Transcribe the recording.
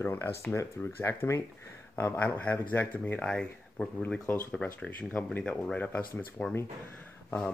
Their own estimate through Xactimate. I don't have Xactimate. I work really close with a restoration company that will write up estimates for me.